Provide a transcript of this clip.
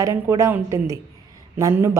కూడా ఉంటుంది. నన్ను.